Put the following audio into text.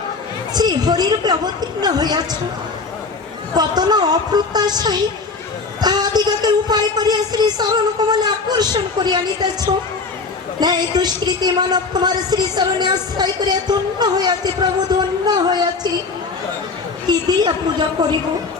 শ্রী হরিরূপে অবতীর্ণ হইয়াছ। কত না অপ্রত্যাশাহী তাহাদিগকে উপায় করিয়া শ্রী চরণ কমলে আকর্ষণ করিয়া নিতেছ। ন্যায় দুষ্কৃতি মানব তোমার শ্রী চরণে আশ্রয় করিয়া ধন্য হইয়াছি প্রভু, ধন্য হইয়াছি। কি দিয়া পূজা করিব?